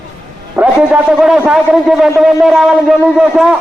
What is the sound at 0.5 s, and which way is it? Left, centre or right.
A man's voice, centre.